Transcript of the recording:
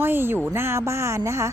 ห้อยอยู่หน้าบ้านนะคะ